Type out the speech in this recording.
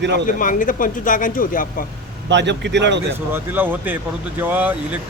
आपली मागणी तर 25 जागांची होती आप्पा. भाजप किती लढवते? सुरुवातीला होते, परंतु जेव्हा इलेक्ट